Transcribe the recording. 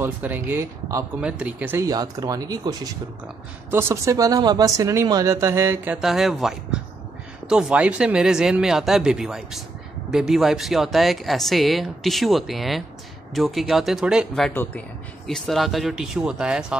Solve करेंगे, आपको मैं तरीके से याद करवाने की कोशिश करूँगा। तो सबसे पहले हमारे पास सिनोनिम आ जाता है, कहता है वाइप। तो वाइप से मेरे जहन में आता है baby wipes. Baby wipes क्या होता है, एक ऐसे टिश्यू होते हैं जो कि क्या होते हैं, थोड़े वेट होते हैं। इस तरह का जो टिश्यू होता है।